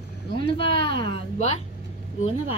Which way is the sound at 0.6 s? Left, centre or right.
Centre.